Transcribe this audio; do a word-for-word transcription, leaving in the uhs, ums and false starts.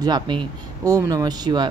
जापें। ओम नमः शिवाय।